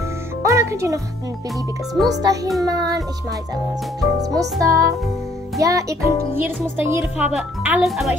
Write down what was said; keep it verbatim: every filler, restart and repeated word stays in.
Und dann könnt ihr noch ein beliebiges Muster hinmalen. Ich male jetzt einfach mal so ein kleines Muster. Ja, ihr könnt jedes Muster, jede Farbe, alles, aber ich